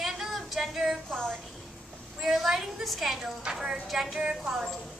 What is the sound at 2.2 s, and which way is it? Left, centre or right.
A woman's voice, centre.